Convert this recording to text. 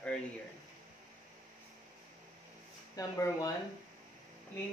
Earlier. Number 1, clean.